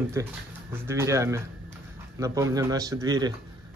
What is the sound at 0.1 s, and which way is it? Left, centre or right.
Speech, centre.